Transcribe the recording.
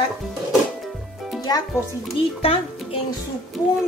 Ya cocidita en su punto.